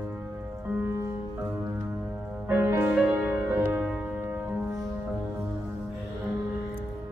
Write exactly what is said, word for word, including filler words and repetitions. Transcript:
(no speech)